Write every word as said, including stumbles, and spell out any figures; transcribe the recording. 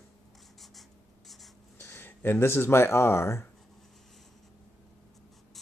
And this is my R.